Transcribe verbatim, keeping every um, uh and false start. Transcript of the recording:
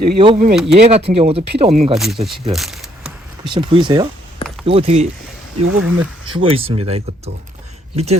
여기 보면 얘 같은 경우도 필요 없는 가지죠, 지금. 보시면 보이세요? 요거 되게, 요거 보면 죽어 있습니다. 이것도. 밑에.